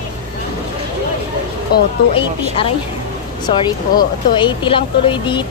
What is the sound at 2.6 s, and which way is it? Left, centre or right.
Speech, left.